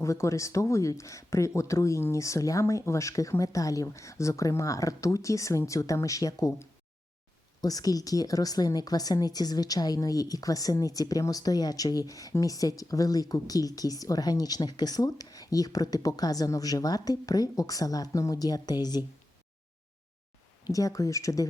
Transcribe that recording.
Використовують при отруєнні солями важких металів, зокрема ртуті, свинцю та миш'яку. Оскільки рослини квасениці звичайної і квасениці прямостоячої містять велику кількість органічних кислот, їх протипоказано вживати при оксалатному діатезі. Дякую, що дивилися.